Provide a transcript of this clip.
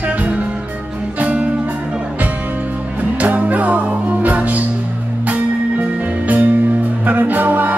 I don't know much, but I know.